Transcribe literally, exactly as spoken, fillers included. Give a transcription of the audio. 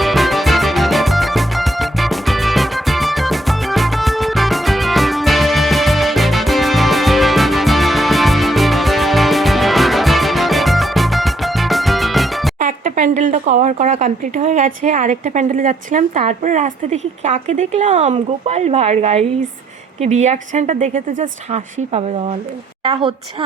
একটা প্যান্ডেলটা কভার করা কমপ্লিট হয়ে গেছে, আরেকটা প্যান্ডেলে যাচ্ছিলাম। তারপরে রাস্তা দেখি কাকে দেখলাম, গোপাল ভাঁড়। গাইস, কি রিয়াকশানটা দেখে তো জাস্ট হাসি পাবে তাহলে। এটা হচ্ছে।